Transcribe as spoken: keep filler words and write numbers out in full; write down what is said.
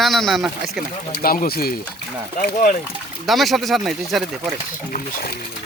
না না না না, আজকে না। দাম করছিস? দামের সাথে সাথ নাই, তুই ছেড়ে দে পরে।